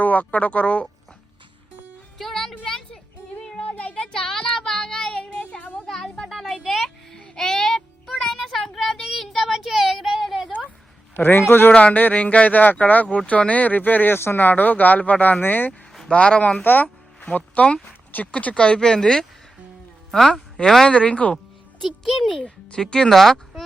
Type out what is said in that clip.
అక్కడొకరు. చూడండి ఫ్రెండ్స్, ఈ రోజు అయితే చాలా బాగా ఎగరేసాము గాలిపటాలు అయితే. ఎప్పుడైనా సంక్రాంతికి ఇంత మంచిగా ఎగరేయలేదు. రింకు చూడండి, రింకు అయితే అక్కడ కూర్చొని రిపేర్ చేస్తున్నాడు గాలిపటాన్ని. దారం అంతా మొత్తం చిక్కు చిక్కు అయిపోయింది. ఏమైంది రింకు? చిక్కింది. చిక్కిందా?